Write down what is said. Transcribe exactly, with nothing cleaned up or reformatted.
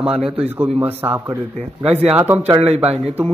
सामान है तो इसको भी मस्त साफ कर देते हैं। गाइस यहाँ तो हम चढ़ नहीं पाएंगे, तो।